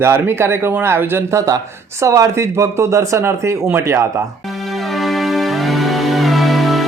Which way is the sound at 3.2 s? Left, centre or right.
Right.